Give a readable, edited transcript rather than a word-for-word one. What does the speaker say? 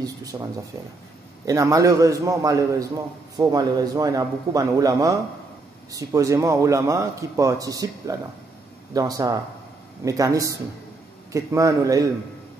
Tou sa bann zafer la. Ena malerezman, malerezman, for malerezman, ena boukou bann oulama, sipozeman oulama, ki partisip ladan, dan sa mekanism, kitmanul ilm.